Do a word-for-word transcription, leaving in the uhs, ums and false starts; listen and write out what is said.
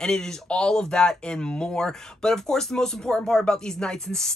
And it is all of that and more. But of course, the most important part about these Knights and